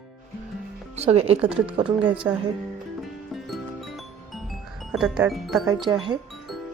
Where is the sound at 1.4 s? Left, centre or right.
Centre.